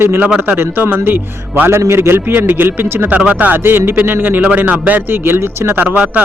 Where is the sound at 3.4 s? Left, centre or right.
Right.